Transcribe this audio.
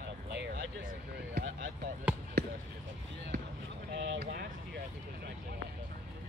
A layer. I disagree. I thought this was the best year. Last year I think was actually a lot better.